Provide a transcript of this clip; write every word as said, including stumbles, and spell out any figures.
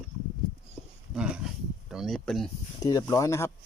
อ่าตรงนี้เป็นที่เรียบร้อยนะครับ